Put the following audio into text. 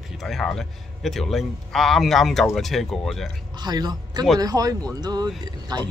底下咧，一條 lane 啱啱夠架車過嘅啫。係咯，跟住你開門都危。